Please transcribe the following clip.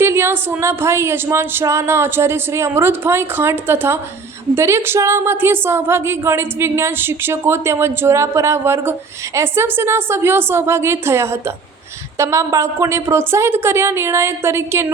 ટેલિયા સોનાભાઈ, યજમાન શાળાના આચાર્ય શ્રી અમૃતભાઈ ખાંટ તથા દરેક શાળામાંથી સહભાગી ગણિત વિજ્ઞાન શિક્ષકો તેમજ જોરાપરા વર્ગ એસએમસીના સભ્યો સહભાગી થયા હતા. તમામ બાળકોને પ્રોત્સાહિત કર્યા. નિર્ણાયક તરીકે.